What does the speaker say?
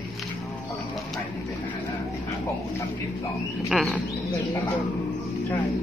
รถไฟไปหาข้อมูลทำคลิปต่อ ใช่